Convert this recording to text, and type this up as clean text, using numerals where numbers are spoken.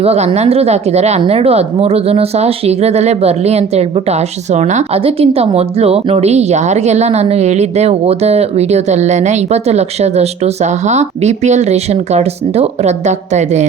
ಇವಾಗ 11ರದ್ದು ಹಾಕಿದ್ದಾರೆ, 12, 13ದು ಸಹ ಶೀಘ್ರದಲ್ಲೇ ಬರಲಿ ಅಂತ ಹೇಳ್ಬಿಟ್ಟು ಆಶಿಸೋಣ. ಅದಕ್ಕಿಂತ ಮೊದಲು ನೋಡಿ, ಯಾರಿಗೆಲ್ಲ ನಾನು ಹೇಳಿದ್ದೆ ಹೋದ ವಿಡಿಯೋದಲ್ಲೇನೆ 20 ಲಕ್ಷದಷ್ಟು ಸಹ BPL ration cards ರದ್ದಾಗ್ತಾ ಇದೆ.